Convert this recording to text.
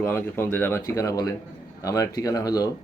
আমাকে ফোন দিলে আমার ঠিকানা বলেন। আমার ঠিকানা হলো।